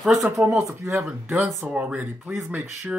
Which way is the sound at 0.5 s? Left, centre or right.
Right.